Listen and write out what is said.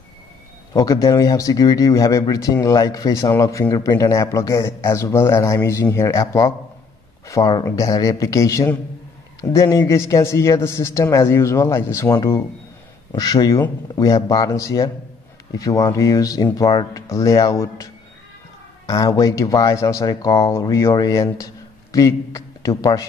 Okay, then we have security, we have everything like face unlock, fingerprint and AppLock as well, and I'm using here AppLock for gallery application. Then you guys can see here the system as usual. I just want to show you, we have buttons here if you want to use invert layout, wake device, answer a call, reorient, click to partial.